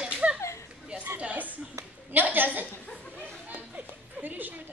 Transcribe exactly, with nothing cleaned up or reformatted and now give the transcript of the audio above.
Yes, it does. No, it doesn't. I'm pretty sure it does.